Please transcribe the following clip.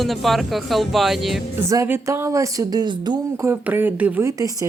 Парках Албанії. Завітала сюди з думкою придивитися,